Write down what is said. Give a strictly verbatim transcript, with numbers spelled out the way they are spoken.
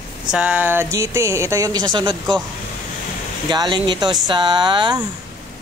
Sa G T, ito yung isusunod ko. Galing ito sa